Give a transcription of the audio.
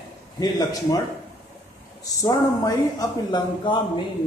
हे लक्ष्मण, स्वर्णमयी अपि लंका में।